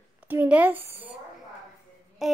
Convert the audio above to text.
Doing this.